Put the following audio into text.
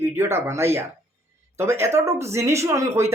ভিডিওটা বানাইয়ার। তবে এতটুক জিনিসও আমি কইতাম।